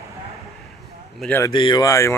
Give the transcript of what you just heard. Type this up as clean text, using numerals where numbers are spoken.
You got a DUI, you